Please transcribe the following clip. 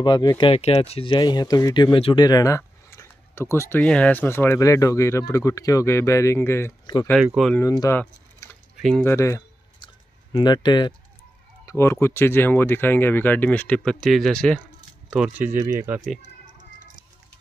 बाद में क्या क्या चीज़ें आई हैं तो वीडियो में जुड़े रहना। तो कुछ तो ये है, इसमें वाले ब्लेड हो गई, रबड़ गुटके हो गए, बैरिंग को फेविकोल, नुंदा, फिंगर, नट और कुछ चीज़ें हम वो दिखाएंगे अभी गाड़ी में स्टिप पत्ती जैसे, तो और चीज़ें भी है काफ़ी।